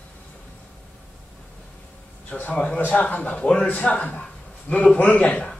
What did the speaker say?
저 삼각형을 생각한다. 원을 생각한다. 눈으로 보는 게 아니라.